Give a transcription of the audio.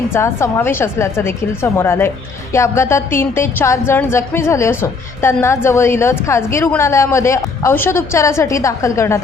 समावेश असल्याचं देखील समोर आलंय. या अपघातात 3 ते 4 जण जखमी झाले असून त्यांना जवळीलच खाजगी रुग्णालयामध्ये औषध उपचारासाठी दाखल करण्यात.